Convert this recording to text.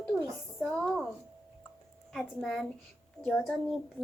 도 있어. 하지만 여전히.